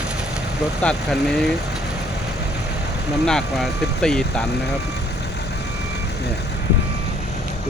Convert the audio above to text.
รถตัดคันนี้ น้ำหนักมา14 ตันนะครับ เนี่ย